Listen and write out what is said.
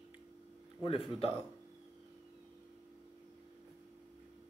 Huele frutado.